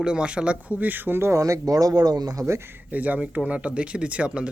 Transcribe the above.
মাশাআল্লাহ খুবই সুন্দর, অনেক বড় বড় ওড়না হবে। এই যে আমি একটু ওড়নাটা দেখিয়ে দিচ্ছি আপনাদের।